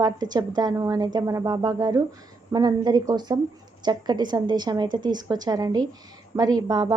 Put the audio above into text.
వార్త చెబుతాను అని అయితే మన బాబా గారు మనందరి కోసం చక్కటి సందేశం అయితే తీసుకొచ్చారండి. మరి బాబా.